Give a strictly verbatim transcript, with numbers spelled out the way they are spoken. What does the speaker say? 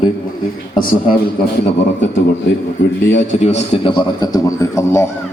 അസ്ഹാബുൽ കഹ്ഫിന്റെ ബറക്കത്ത് കൊണ്ട്, വെള്ളിയാഴ്ച ദിവസത്തിന്റെ ബറക്കത്ത് കൊണ്ട് അള്ളാഹ്.